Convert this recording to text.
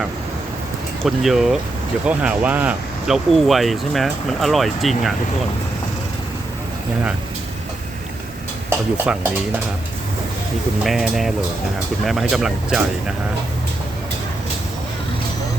คนเยอะ เดี๋ยวเขาหาว่าเราอวยใช่ไหมมันอร่อยจริงอ่ะทุกคน เนี่ยฮะ เราอยู่ฝั่งนี้นะครับ นี่คุณแม่แน่เลยนะฮะคุณแม่มาให้กำลังใจนะฮะ